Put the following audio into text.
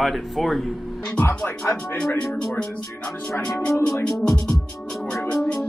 It for you. I've been ready to record this, dude. And I'm just trying to get people to like record it with me.